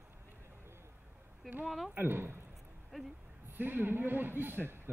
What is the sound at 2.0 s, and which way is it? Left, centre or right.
Speech, right.